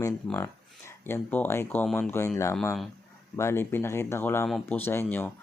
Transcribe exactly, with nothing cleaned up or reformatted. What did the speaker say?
Mint mark. Yan po ay common coin lamang. Bali, pinakita ko lamang po sa inyo.